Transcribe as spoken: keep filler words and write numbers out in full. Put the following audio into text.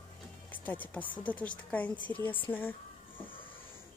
Кстати, посуда тоже такая интересная.